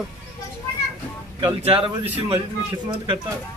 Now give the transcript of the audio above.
कल 4 बजे से मस्जिद में खिदमत करता।